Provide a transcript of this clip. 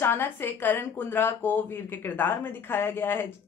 अचानक से करण कुंद्रा को वीर के किरदार में दिखाया गया है।